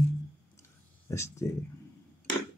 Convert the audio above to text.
SC.